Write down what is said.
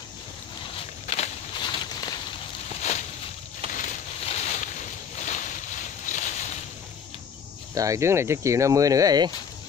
Trời, trứng này chắc chiều 50 nữa vậy.